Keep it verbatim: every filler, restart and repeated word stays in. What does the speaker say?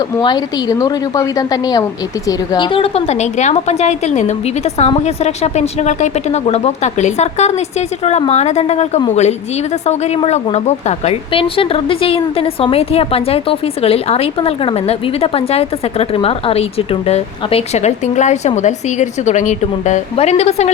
മൂവായിരത്തി ഇരുന്നൂറ് രൂപ വീതം തന്നെയാവും എത്തിച്ചേരുക. ഇതോടൊപ്പം തന്നെ ഗ്രാമപഞ്ചായത്തിൽ നിന്നും വിവിധ സാമൂഹ്യ സുരക്ഷാ പെൻഷനുകൾ കൈപ്പറ്റുന്ന ഗുണഭോക്താക്കളിൽ സർക്കാർ നിശ്ചയിച്ചിട്ടുള്ള മാനദണ്ഡങ്ങൾക്ക് മുകളിൽ ജീവിത സൗകര്യമുള്ള ഗുണഭോക്താക്കൾ പെൻഷൻ റദ്ദു ചെയ്യുന്നതിന് സ്വമേധയാ പഞ്ചായത്ത് ഓഫീസുകളിൽ അറിയിപ്പ് നൽകണമെന്ന് വിവിധ പഞ്ചായത്ത് സെക്രട്ടറിമാർ അറിയിച്ചിട്ടുണ്ട്. അപേക്ഷകൾ തിങ്കളാഴ്ച മുതൽ സ്വീകരിച്ചു തുടങ്ങിയിട്ടുമുണ്ട്. വരും ദിവസങ്ങളിൽ.